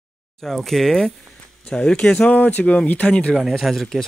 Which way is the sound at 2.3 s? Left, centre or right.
Left.